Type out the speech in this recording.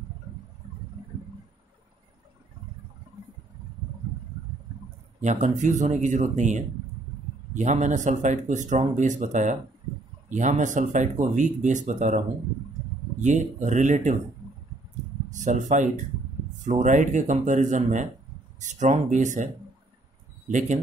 यहाँ कंफ्यूज होने की ज़रूरत नहीं है। यहाँ मैंने सल्फाइट को स्ट्रॉन्ग बेस बताया, यहाँ मैं सल्फाइट को वीक बेस बता रहा हूँ। ये रिलेटिव है। सल्फाइट फ्लोराइड के कंपैरिजन में स्ट्रॉन्ग बेस है, लेकिन।